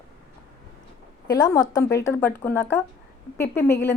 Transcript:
ఇలా మొత్తం ఫిల్టర్ పట్టుకున్నాక పిప్పి మిగిలిన.